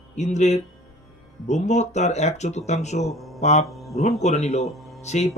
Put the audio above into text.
ইন্দ্রের ব্রহ্মহত্যার 1/4 পাপ গ্রহণ করে নিল। সেই।